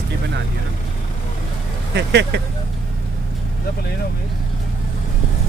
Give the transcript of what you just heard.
की बना दिया ना। प्लेन हो गई।